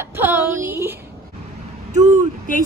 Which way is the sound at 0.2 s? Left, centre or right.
Centre.